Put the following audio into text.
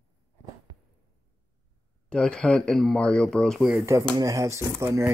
Duck Hunt and Mario Bros. We are definitely going to have some fun right